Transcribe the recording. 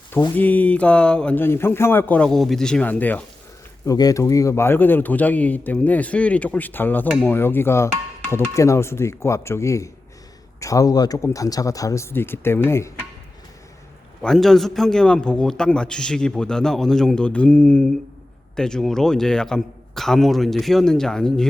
도기가 완전히 평평할 거라고 믿으시면 안 돼요. 요게 도기가 말 그대로 도자기이기 때문에 수율이 조금씩 달라서 뭐 여기가 더 높게 나올 수도 있고 앞쪽이 좌우가 조금 단차가 다를 수도 있기 때문에 완전 수평계만 보고 딱 맞추시기보다는 어느 정도 눈대중으로 이제 약간 감으로 이제 휘었는지 안